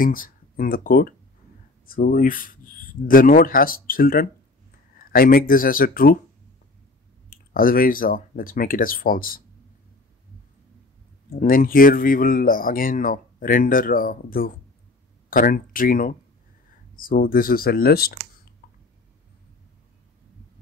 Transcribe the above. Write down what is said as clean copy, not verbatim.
Things in the code. So if the node has children, I make this as a true, otherwise let's make it as false. And then here we will again render the current tree node. So this is a list.